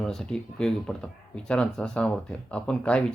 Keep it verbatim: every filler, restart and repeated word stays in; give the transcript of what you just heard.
मिळवण्यासाठी उपयोगी पडतात. विचारांचा सामर्थ्य. आपण काय.